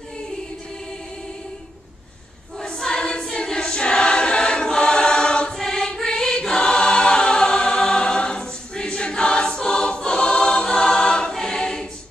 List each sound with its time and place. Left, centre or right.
2.6 s choir: centre